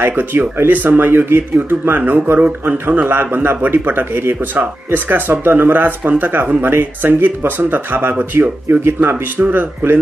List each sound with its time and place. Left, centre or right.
0.1 s speech: right
3.1 s speech: right
9.1 s speech: right